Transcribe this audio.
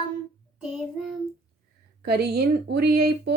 கரியின் உரியைப்.